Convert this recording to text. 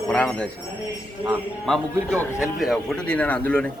పురాణ దశ. మా ముగ్గురికి ఒక సెల్ఫీ ఫోటో తిన్నాను అందులోనే.